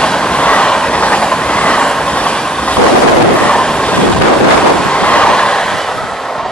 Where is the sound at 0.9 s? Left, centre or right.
Left.